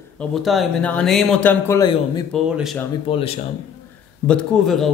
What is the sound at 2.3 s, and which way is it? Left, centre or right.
Speech, centre.